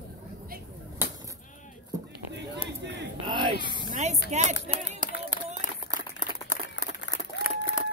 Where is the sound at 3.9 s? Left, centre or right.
Right.